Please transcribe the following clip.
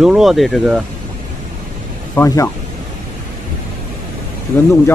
日落的这个方向，这个弄江。